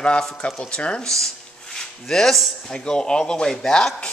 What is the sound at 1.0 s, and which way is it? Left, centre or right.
Speech, centre.